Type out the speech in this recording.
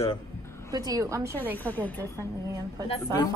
Yeah. But do you? I'm sure they cook it differently and put stuff.